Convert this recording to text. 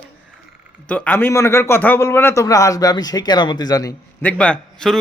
তো আমি মনে করি কথাও বলবো না, তোমরা হাসবে, আমি সেই কেরামতি জানি। দেখবা শুরু।